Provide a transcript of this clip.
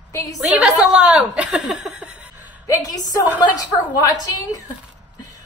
Thank you so Leave us alone. Thank you so much for watching.